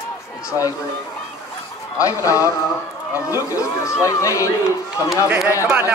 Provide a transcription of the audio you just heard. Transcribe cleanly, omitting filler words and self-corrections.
Looks like Ivanov of Lucas with a slight lead coming off. Okay, come on now.